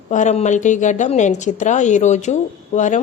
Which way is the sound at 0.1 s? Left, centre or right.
Left.